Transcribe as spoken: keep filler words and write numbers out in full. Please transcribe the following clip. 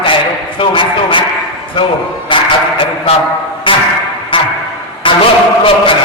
ใจลูกสู้ไหมสู้ไหมสู้นะเอาเอาถูกต้องอ่ะอ่ะอ่ะร่วมร่วมกัน.